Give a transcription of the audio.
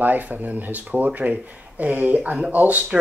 Life and in his poetry, an Ulster.